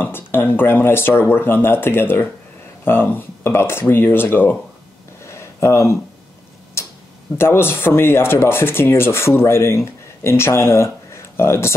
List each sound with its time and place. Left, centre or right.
0.0 s speech: left
5.2 s a sound: left
7.3 s speech: left